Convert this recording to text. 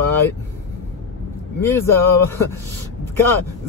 Mirza,